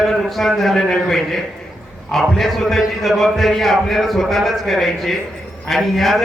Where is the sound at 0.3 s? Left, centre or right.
Centre.